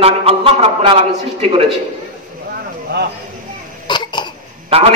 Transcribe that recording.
আমি আল্লাহ রাব্বুল আলামিন সৃষ্টি করেছি। তাহলে।